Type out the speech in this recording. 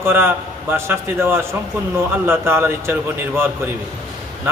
করা বা শাস্তি দেওয়া সম্পূর্ণ আল্লাহ তাআলার ইচ্ছার উপর নির্ভর করিবে।